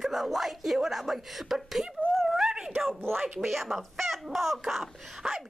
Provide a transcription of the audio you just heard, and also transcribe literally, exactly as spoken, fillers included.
gonna like you. And I'm like, but people already don't like me. I'm a fat mall cop. I'm